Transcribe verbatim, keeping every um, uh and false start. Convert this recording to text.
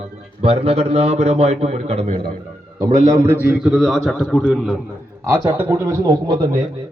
ഭരണഘടനാപരമായിട്ടും ഒരു കടമയുണ്ടാകും. നമ്മളെല്ലാം ഇവിടെ ജീവിക്കുന്നത് ആ ചട്ടക്കൂട്ടുകളിലാണ്. ആ ചട്ടക്കൂട്ടിൽ വെച്ച് നോക്കുമ്പോൾ തന്നെ.